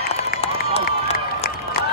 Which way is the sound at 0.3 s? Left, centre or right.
Centre.